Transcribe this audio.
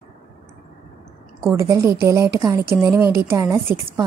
കൂടുതൽ ഡീറ്റെയിൽ ആയിട്ട് കാണിക്കുന്നതിന് വേണ്ടിയിട്ടാണ് 6.